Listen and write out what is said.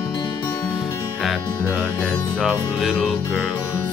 Hack the heads off little girls.